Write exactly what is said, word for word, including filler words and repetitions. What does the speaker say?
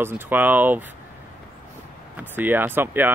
twelve. Let's see, yeah, some, yeah.